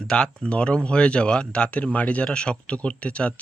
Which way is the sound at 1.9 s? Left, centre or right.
Left.